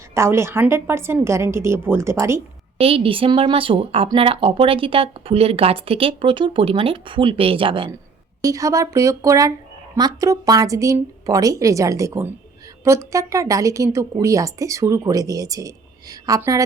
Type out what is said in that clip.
তাহলে 100% গ্যারেন্টি দিয়ে বলতে পারি, এই ডিসেম্বর মাসেও আপনারা অপরাজিতা ফুলের গাছ থেকে প্রচুর পরিমাণের ফুল পেয়ে যাবেন। এই খাবার প্রয়োগ করার মাত্র 5 দিন পরে রেজাল্ট দেখুন, প্রত্যেকটা ডালে কিন্তু কুড়ি আসতে শুরু করে দিয়েছে। আপনারা।